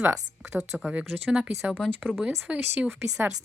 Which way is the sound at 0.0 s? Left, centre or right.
Centre.